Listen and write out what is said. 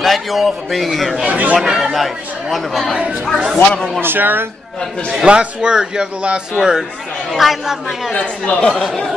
Thank you all for being here. Wonderful night. Wonderful night. Wonderful, wonderful. Sharon, last word. You have the last word. I love my husband.